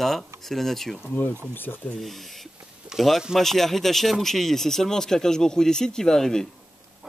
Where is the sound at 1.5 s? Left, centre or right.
Left.